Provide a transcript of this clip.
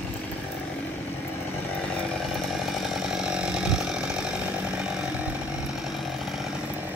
(no speech)